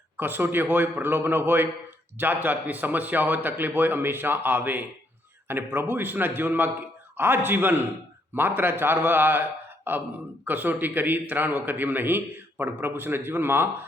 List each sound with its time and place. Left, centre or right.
0.2 s a man's voice: right